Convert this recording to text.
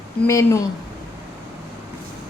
Menu.